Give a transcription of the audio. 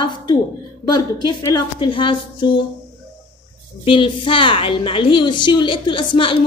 To. برضو كيف علاقة ال has to بالفاعل مع ال he وال she وال it والأسماء؟